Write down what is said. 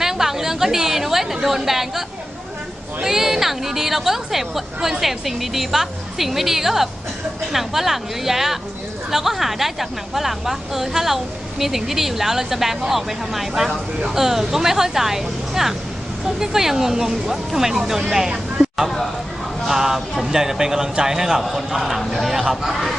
แม่งบางเรื่องก็ดีนะเว้ยแต่โดนแบนก็ เฮ้ยหนังดีๆ เราก็ต้องเสพควรเสพสิ่งดีๆปะสิ่งไม่ดีก็แบบ หนังฝรั่งเยอะแยะ เราก็หาได้จากหนังฝรั่งปะเออถ้าเรามีสิ่งที่ดีอยู่แล้ว เราจะแบนเขาออกไปทำไมปะเออก็ไม่เข้าใจเนี่ย ก็ยังงงๆอยู่ว่าทำไมถึงโดนแบน ครับ ผมอยากจะเป็นกำลังใจให้กับคนทำหนังเดี๋ยวนี้นะครับ